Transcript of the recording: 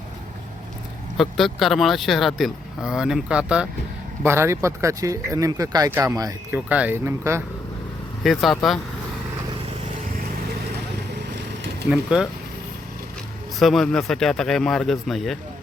फक्त करमाळा शहरातील नेमकं आता भरारी पथकाची नेमकं काय काम आहेत किंवा काय आहे नेमकं हेच आता नेमकं समजण्यासाठी आता काही मार्गच नाही आहे.